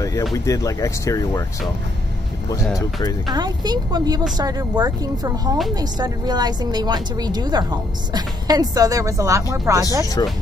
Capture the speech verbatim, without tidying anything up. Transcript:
Yeah, we did like exterior work, so it wasn't Yeah. too crazy. I think when people started working from home, they started realizing they want to redo their homes. And so there was a lot more projects. That's true.